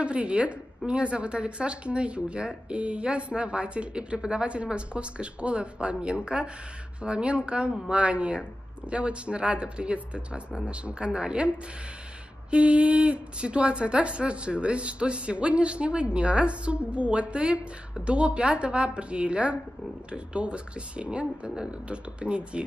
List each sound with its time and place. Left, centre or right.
0.0 s speech: right